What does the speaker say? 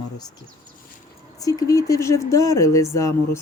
Ці квіти вже вдарили заморозки.